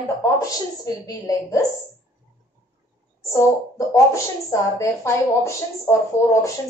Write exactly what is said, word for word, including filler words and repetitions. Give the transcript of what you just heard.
The options will be like this. So the options are there, five options or four options.